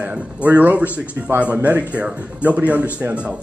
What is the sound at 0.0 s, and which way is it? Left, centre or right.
A woman's voice, right.